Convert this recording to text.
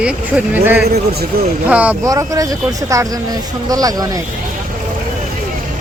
শহীদ মিনার। করছে তো। হ্যাঁ, বড় করে যে করছে তার জন্য সুন্দর লাগে অনেক।